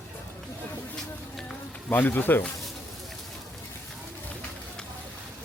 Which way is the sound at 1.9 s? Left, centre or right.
Left.